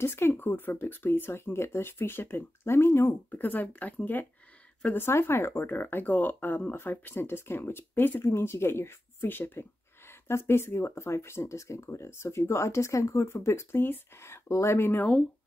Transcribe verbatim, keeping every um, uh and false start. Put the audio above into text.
discount code for Books Please so I can get the free shipping, let me know, because I, I can get, for the Scifier order, I got um, a five percent discount, which basically means you get your free shipping. That's basically what the five percent discount code is. So if you've got a discount code for Books Please, let me know.